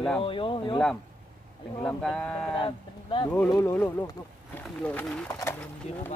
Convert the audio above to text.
Yo, yo, yo. Tenggelam. Tenggelam kan. Lo lo lo lo lo. Lori.